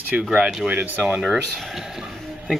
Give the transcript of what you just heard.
Two graduated cylinders. I think